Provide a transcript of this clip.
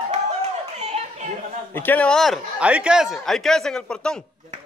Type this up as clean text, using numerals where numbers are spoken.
¿Y quién le va a dar? Ahí quédese en el portón.